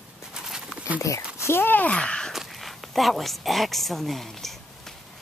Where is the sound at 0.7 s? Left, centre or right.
Right.